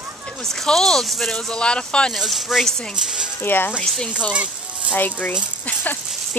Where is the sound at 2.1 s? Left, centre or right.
Centre.